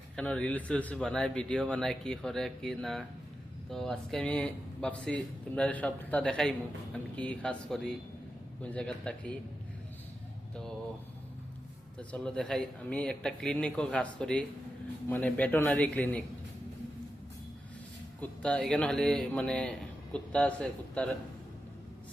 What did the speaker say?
এখানে reels owls বানায়, video বানায়, কি করে কি না। তো আজকে আমি ভাবছি তোমরা সবটা দেখাইমু আমি কি কাজ করি, কোন জায়গায় থাকি। তো তো চলো দেখাই। আমি একটা ক্লিনিকও কাজ করি, মানে ভেটেরিনারি ক্লিনিক। কুত্তা এখানে হলে মানে কুত্তা আছে, কুত্তার।